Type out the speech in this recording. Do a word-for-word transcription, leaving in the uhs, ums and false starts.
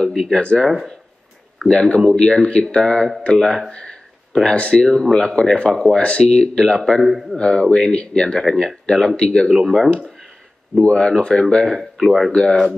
Di Gaza, dan kemudian kita telah berhasil melakukan evakuasi delapan uh, W N I diantaranya dalam tiga gelombang. dua November keluarga.